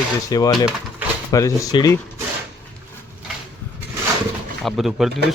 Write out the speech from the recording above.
જે સેવાલે ભરે છે સીડી, આ બધું ભરી દીધું.